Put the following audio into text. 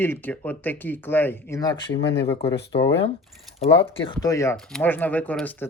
Тільки от такий клей, інакший ми не використовуємо. Латки хто як. Можна використати.